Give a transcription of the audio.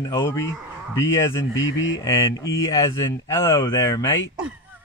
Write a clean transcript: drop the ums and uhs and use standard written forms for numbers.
Obi, B as in BB, and E as in Hello there, mate.